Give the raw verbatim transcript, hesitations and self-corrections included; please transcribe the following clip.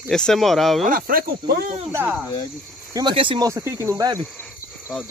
Esse é moral, viu? Olha, Franco Panda! Filma aqui esse moço aqui que não bebe.